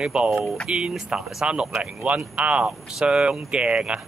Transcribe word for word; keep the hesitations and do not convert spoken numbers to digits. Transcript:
呢部 Insta 三六零 One R 雙鏡啊。